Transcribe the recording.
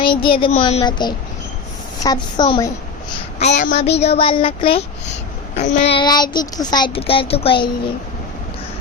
আমি দিয়ে দেবো মতে সব সময়। আর আমার ভিডিও ভালো লাগলে আপনারা লাইক একটু সাবস্ক্রাইব করে দিবেন।